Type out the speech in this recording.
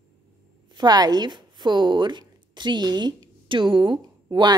5, 4, 3, 2, 1.